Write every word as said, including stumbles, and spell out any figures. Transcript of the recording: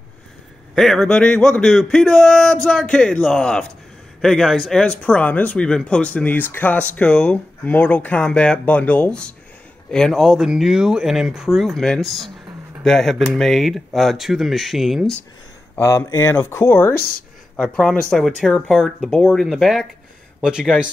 Hey everybody, welcome to P-Dubs Arcade Loft. Hey guys, as promised, we've been posting these Costco Mortal Kombat bundles and all the new and improvements that have been made uh, to the machines. Um, and of course, I promised I would tear apart the board in the back, let you guys